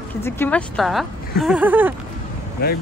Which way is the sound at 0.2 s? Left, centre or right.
Centre.